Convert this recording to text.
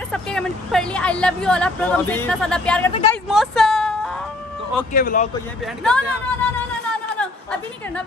सबके कमेंट पढ़ लिए। I love you all, आप लोग हमसे इतना ज्यादा प्यार करते हैं। गाइस मौसम। तो ओके व्लॉग को यहीं पे एंड करते हैं। No no no no no no no no, अभी नहीं करना।